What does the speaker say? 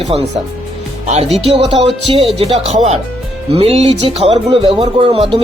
Function. আর দ্বিতীয় কথা হচ্ছে যেটা খাবার, মেনলি যে খাবারগুলো ব্যবহার করার মাধ্যমে।